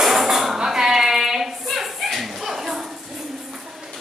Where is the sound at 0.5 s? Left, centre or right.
Centre.